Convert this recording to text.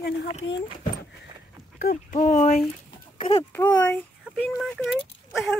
You gonna hop in? Good boy. Good boy. Hop in, Marco. Well